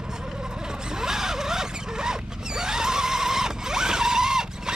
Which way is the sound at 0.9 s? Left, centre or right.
Centre.